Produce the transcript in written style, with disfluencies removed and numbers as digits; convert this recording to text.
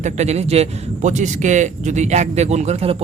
একটা জিনিস যে 25কে যদি 1 দিয়ে গুণ করে তাহলে।